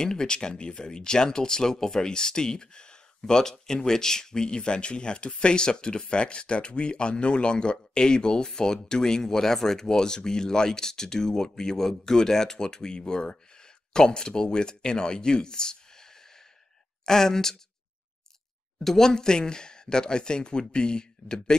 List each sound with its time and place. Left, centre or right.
0.0 s speech: left
18.9 s speech: centre